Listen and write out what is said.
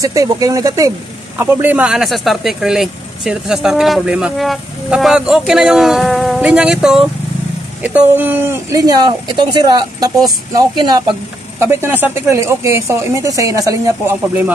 Positive, okay yung negative. Ang problema ay nasa StarTech relay. Sino sa StarTech ang problema. Kapag okay na yung linyang ito, itong linya, itong sira, tapos na okay na, pag kabit na ng StarTech relay, okay. So, I mean to say, nasa linya po ang problema.